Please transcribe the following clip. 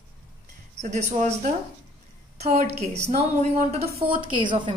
So this was the third case. Now moving on to the fourth case of